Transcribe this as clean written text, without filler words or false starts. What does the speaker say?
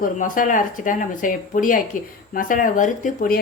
ஒரு மசாலா அரைச்சி தான் நம்ம பொடியாக்கி மசாலா வறுத்து பொடியாக்கி.